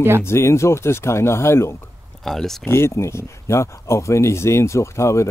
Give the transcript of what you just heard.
Mit Sehnsucht ist keine Heilung. Alles klar. Geht nicht. Ja, auch wenn ich Sehnsucht habe,